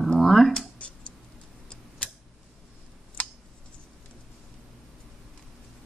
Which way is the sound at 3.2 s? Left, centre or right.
Left.